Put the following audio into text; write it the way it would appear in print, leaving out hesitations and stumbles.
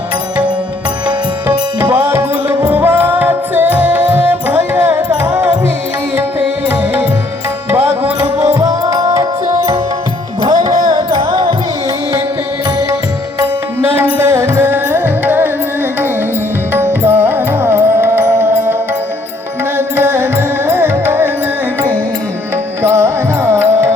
बागुल बुवाचे भय दाविते, बागुल बुवाचे भय दाविते, नंदनंदन गे कान्हा, नंदनंदन गे कान्हा.